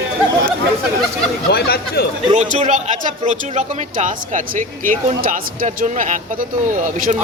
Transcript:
ভয় পাচ্ছ? প্রচুর রকমের টাস্ক আছে, কে কোন টাস্কটার জন্য আপাতত ভীষণ।